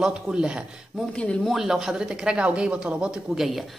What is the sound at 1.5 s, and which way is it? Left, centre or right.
Speech, centre.